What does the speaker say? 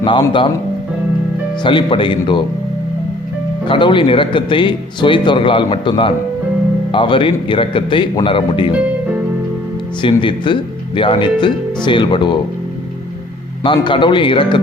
நாம் தான் சலிப்படைகின்றோம். கடவுளின் இரக்கத்தை சுவைத்தவர்களால் மட்டும்தான் அவரின் இரக்கத்தை உணர முடியும். சிந்தித்து தியானித்து செயல்படுவோம். நான் கடவுளின் இரக்கத்தை